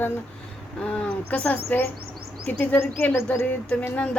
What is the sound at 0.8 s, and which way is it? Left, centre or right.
Speech, centre.